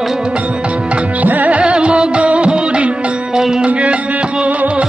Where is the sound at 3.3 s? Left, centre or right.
Centre.